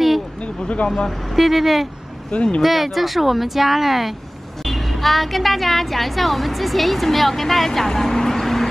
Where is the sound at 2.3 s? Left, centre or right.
Left.